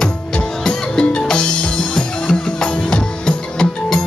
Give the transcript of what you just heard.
(no speech)